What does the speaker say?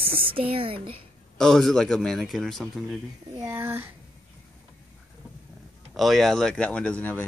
Stand. Oh, is it like a mannequin or something, maybe? Yeah. Oh yeah, look, that one doesn't have a